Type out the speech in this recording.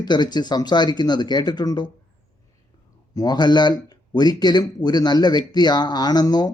തെറിച്ച് സംസാരിക്കുന്നത് കേട്ടിട്ടുണ്ടോ? മോഹൻലാൽ ഒരിക്കലും ഒരു നല്ല വ്യക്തി ആണെന്നോ.